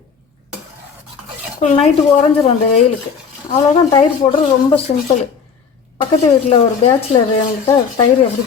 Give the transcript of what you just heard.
நைட்டுக்கு உறைஞ்சிரும் அந்த வெயிலுக்கு. அவ்வளோதான். தயிர் போடுறது ரொம்ப சிம்பிள். பக்கத்து வீட்டில் ஒரு பேச்சுலர் என்கிட்ட தயிர் எப்படி